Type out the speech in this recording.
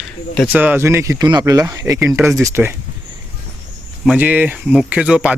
त्याचं अजून एक इथून आपल्याला एक इंटरेस्ट दिसतोय, म्हणजे मुख्य जो.